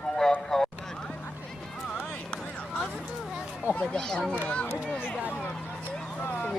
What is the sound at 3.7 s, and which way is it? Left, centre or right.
Speech, left.